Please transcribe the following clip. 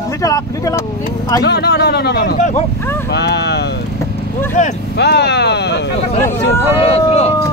Little up, little up. No. Wow. Wow. Slow, slow.